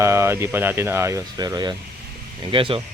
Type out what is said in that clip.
Di pa natin naayos, pero yan. Yan guys, oh.